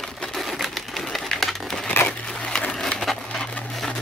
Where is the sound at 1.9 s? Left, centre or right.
Left.